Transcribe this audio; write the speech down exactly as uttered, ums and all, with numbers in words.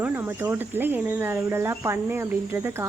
நம்ம தோட்டத்தில் என்னென்ன அறுவடைலாம் பண்ணேன் அப்படின்றத.